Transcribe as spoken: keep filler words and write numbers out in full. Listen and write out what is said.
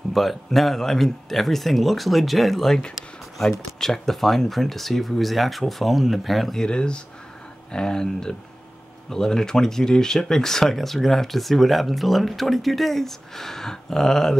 But no, I mean, everything looks legit. Like, I checked the fine print to see if it was the actual phone, and apparently it is. And eleven to twenty-two days shipping, so I guess we're gonna have to see what happens in eleven to twenty-two days. Uh,